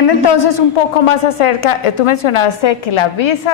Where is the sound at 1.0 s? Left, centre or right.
Left.